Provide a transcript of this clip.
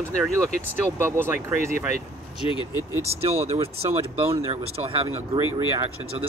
In there, you look, it still bubbles like crazy if I jig it. It's still, there was so much bone in there, it was still having a great reaction. So this